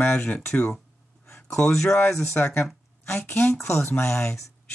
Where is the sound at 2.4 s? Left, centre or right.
Left.